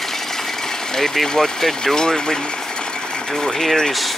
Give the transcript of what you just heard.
Maybe what they do here is